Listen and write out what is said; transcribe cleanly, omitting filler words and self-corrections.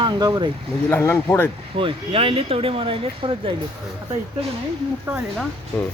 अंगावर आहे. म्हणजे लहान लहान फोड आहेत. होय, यायले तेवढे मारायले, परत जायले. आता इथं का नाही मोठा आलेला.